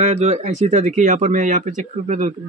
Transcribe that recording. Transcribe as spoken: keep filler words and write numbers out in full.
जो ऐसी तरह देखिए यहाँ पर मैं यहाँ पे चेक करके।